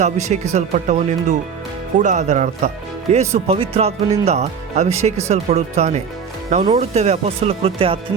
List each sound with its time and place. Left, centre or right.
0.0 s speech: right